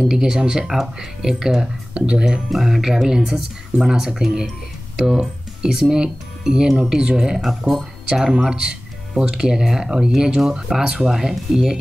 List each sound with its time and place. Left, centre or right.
0.1 s speech: centre
1.6 s speech: centre
2.5 s speech: centre
7.7 s speech: right
8.1 s speech: centre